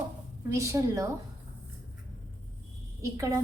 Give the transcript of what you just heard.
విషయంలో ఇక్కడ.